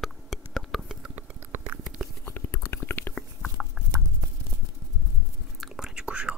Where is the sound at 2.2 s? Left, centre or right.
Left.